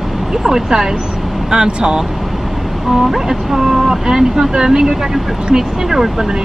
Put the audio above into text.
You know what size? I'm tall. All right, a tall. And you want the mango dragon fruit just made standard or with lemonade?